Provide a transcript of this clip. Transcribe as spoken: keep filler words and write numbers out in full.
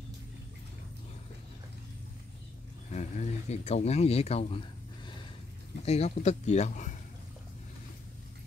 À, cái câu ngắn dễ câu mà. Cái gốc có tức gì đâu.